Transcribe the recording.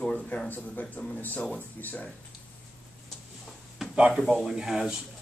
Or the parents of the victim, and if so, what did you say? Dr. Bowling has